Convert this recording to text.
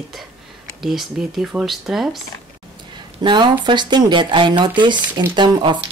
These beautiful straps. Now, first thing that I notice in terms of